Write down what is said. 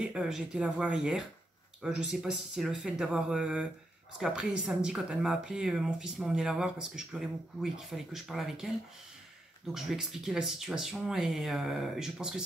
J'ai été la voir hier. Je sais pas si c'est le fait d'avoir... Parce qu'après, samedi, quand elle m'a appelée, mon fils m'a emmené la voir parce que je pleurais beaucoup et qu'il fallait que je parle avec elle. Donc, je lui ai expliqué la situation et je pense que